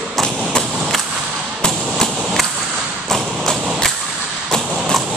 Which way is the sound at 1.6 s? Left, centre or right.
Centre.